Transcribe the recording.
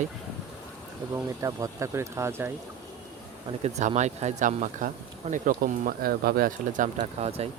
এবং এটা ভর্তা করে খাওয়া যায়। অনেকে ঝামাই খায়, জাম মাখা, অনেক রকম ভাবে আসলে জামটা খাওয়া যায়।